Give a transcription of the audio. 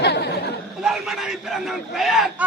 முதல் மனைவி பிறந்தவன் பெயர்.